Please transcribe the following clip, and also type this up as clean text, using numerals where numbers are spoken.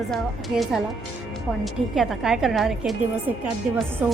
हे झाला. पण ठीक आहे, आता काय करणार, एक एक दिवस एकाच दिवस असं.